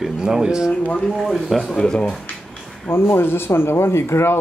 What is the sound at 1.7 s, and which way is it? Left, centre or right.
Speech, centre.